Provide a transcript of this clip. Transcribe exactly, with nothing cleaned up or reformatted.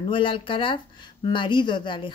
Manuel Alcaraz, marido de Alejandra.